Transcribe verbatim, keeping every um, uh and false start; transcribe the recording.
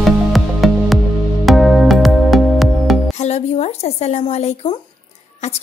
Hello viewers, আসসালামু আলাইকুম। আজকে।